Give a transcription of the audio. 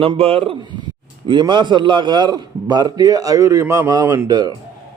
Number, विमा सल्लागार, भारतीय आयुर्विमा महामंडळ.